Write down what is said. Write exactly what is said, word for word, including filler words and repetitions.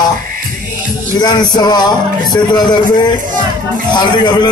विधानसभा क्षेत्रातर्फे हार्दिक अभिनंदन.